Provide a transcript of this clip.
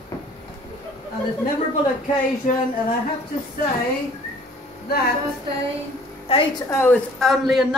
On this memorable occasion, and I have to say that 8-0 is only a